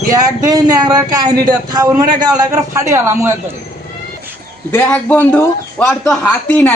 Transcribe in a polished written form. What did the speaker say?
একদিন ন্যাংরার কাহিনীটা থাউর মেরে গালটা করে ফাটিয়ে আলাম একবারে। দেখ বন্ধু, ওর তো হাতি নাই।